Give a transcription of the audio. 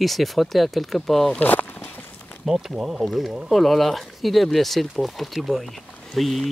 Il s'est frotté à quelque part. Montre-moi, on veut voir. Oh là là, il est blessé le pauvre petit boy. Oui.